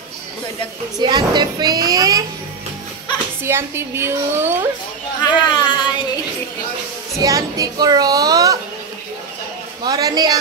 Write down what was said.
Si Auntie Faye, si Auntie View. Hi! Si Auntie Koro. Mora ni.